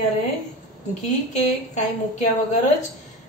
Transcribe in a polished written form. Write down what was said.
ત્યારે ઘી કે કાંઈ મૂક્યા વગર જ.